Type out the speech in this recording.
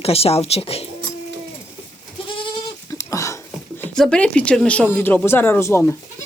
Касявчик. Забери під чернишом відро, бо зараз розломе.